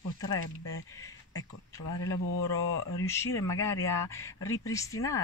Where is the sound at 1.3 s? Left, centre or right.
Left.